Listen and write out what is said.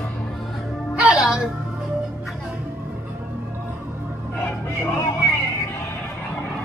Hello.